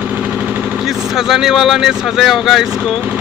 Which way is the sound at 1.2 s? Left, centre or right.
Centre.